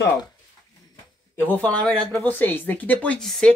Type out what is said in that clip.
Pessoal, eu vou falar a verdade pra vocês. Daqui depois de seco,